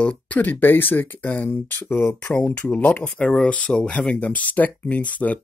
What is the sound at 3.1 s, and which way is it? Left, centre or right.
Speech, centre.